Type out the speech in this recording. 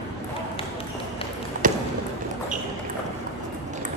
(no speech)